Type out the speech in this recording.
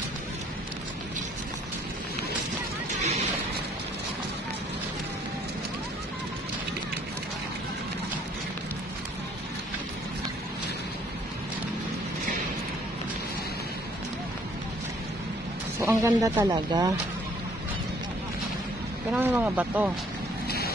So, ang ganda talaga. Pero may mga bato.